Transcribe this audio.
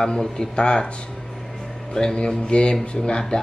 Multitouch, premium games, nggak ada.